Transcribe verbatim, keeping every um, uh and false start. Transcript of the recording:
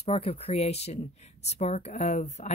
Spark of creation, spark of